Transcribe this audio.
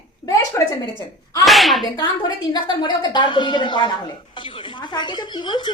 বেশ করেছেন, মেরেছেন, আর মারবেন, কান ধরে তিন রাস্তার মোড়ে ওকে দাঁড় করিয়ে দেবেন পড়া না হলে। মা, স্যারকে সব কি বলছে?